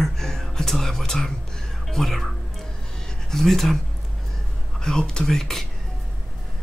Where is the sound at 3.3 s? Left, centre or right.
Centre.